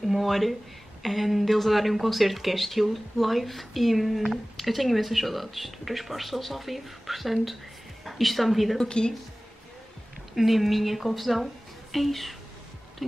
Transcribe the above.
Uma hora deles a darem um concerto que é estilo live e eu tenho imensas saudades de ver os Parcels ao vivo, portanto isto dá-me vida aqui na minha confusão. É isso.